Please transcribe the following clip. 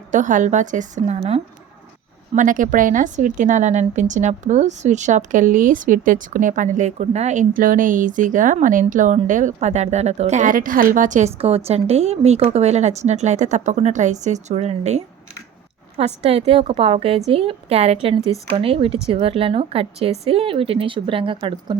తో హల్వా చేస్తున్నాను. మనకి ఎప్పుడైనా స్వీట్ తినాలని అనిపించినప్పుడు స్వీట్ షాప్కి వెళ్ళి స్వీట్ తెచ్చుకునే పని లేకుండా ఇంట్లోనే ఈజీగా మన ఇంట్లో ఉండే పదార్థాలతో క్యారెట్ హల్వా చేసుకోవచ్చండి. మీకు ఒకవేళ నచ్చినట్లయితే తప్పకుండా ట్రై చేసి చూడండి. ఫస్ట్ అయితే ఒక పావు కేజీ క్యారెట్లను తీసుకొని వీటి చివర్లను కట్ చేసి వీటిని శుభ్రంగా కడుక్కున్నాను.